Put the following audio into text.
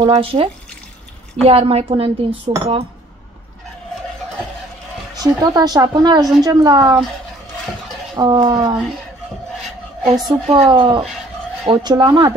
Boloașe, iar mai punem din supă. Și tot așa, până ajungem la o supă, o ciulamadă.